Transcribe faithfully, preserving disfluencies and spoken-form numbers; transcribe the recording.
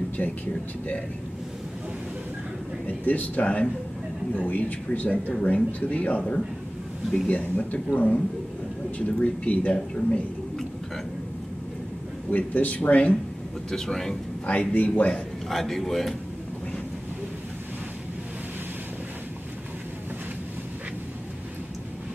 Take here today. At this time, you'll each present the ring to the other, beginning with the groom. I want you to repeat after me. Okay. With this ring, With this ring, I thee wed. I thee wed.